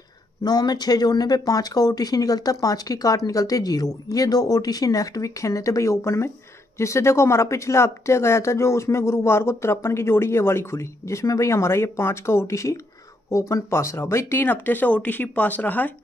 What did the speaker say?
9 में 6 जोड़ने पे 5 का ओटीसी निकलता, 5 की काट निकलती है 0। ये दो OTC next week खेलने थे भाई ओपन में, जिससे देखो हमारा पिछला हफ्ते गया था जो उसमें गुरुवार को 53 की जोड़ी ये वाली खुली, जिसमें भाई हमारा ये 5 का ओटीसी ओपन पास रहा। भाई 3 हफ्ते से ओटीसी पास रहा है।